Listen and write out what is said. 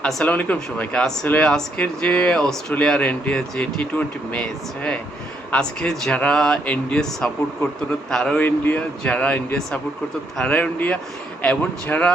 আসসালামু আলাইকুম সবাইকে। আসলে আজকের যে অস্ট্রেলিয়া আর ইন্ডিয়ার যে টি-20 ম্যাচ, হ্যাঁ, আজকে যারা ইন্ডিয়া সাপোর্ট করতো না তারাও ইন্ডিয়া, যারা ইন্ডিয়া সাপোর্ট করতো তারাও ইন্ডিয়া, এবং যারা